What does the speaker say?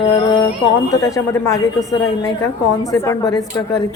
तर कॉर्न तर त्याच्यामध्ये मागे कसं राहील नाही का. कॉर्नचे पण बरेच प्रकार.